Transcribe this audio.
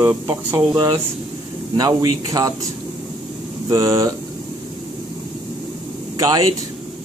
Boxholders. Now we cut the guide.